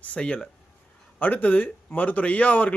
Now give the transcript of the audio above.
செய்யலை. அடுத்தது மருத்துவர் ஐயா அவர்கள்.